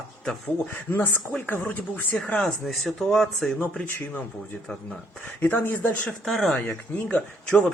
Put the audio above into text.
Того, насколько вроде бы у всех разные ситуации, но причина будет одна. И там есть дальше вторая книга, что вообще.